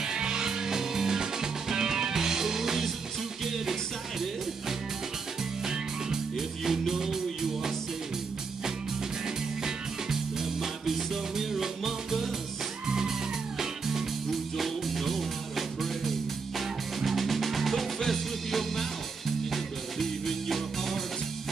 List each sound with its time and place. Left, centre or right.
0.0 s music: right
5.7 s music: centre
9.6 s music: centre
13.6 s music: centre
14.6 s music: centre